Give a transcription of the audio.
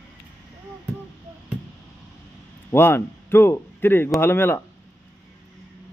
One, two, three, go. Halom yala.